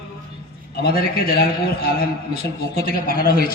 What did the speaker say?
আমাদেরকে জালালপুর আলহাম মিশন পক্ষ থেকে পাঠানো হয়েছে।